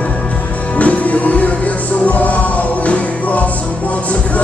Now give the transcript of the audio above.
With your ear against the wall, waiting for someone to come.